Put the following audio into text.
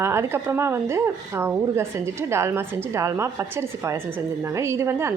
அதுக்கப்புறமா வந்து ஊறுகாய் செஞ்சுட்டு டால்மா செஞ்சு டால்மா பச்சரிசி பாயாசம் செஞ்சுருந்தாங்க. இது வந்து அந்த